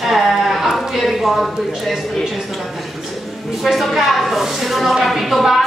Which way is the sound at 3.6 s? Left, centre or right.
Centre.